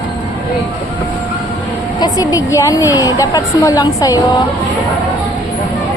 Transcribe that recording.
Kasi bigyan eh. Dapat small lang sa'yo.